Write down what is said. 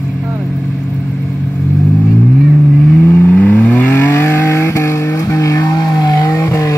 (no speech)